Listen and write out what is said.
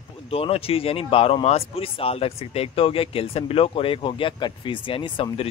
दोनों चीज़ यानी 12 मास पूरी साल रख सकते हैं। एक तो हो गया कैल्शियम ब्लॉक और एक हो गया कटफिश यानी समुद्री।